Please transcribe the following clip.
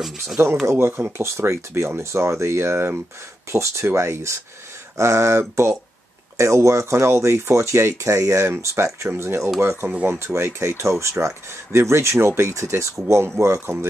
I don't know if it'll work on the Plus 3, to be honest, or the Plus 2As. But it'll work on all the 48K Spectrums, and it'll work on the 128K Toastrack. The original beta disc won't work on